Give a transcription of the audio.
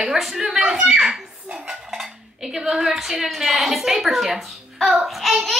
Waar zullen we mee beginnen? Ik heb wel heel erg zin in een pepertje. Oh, en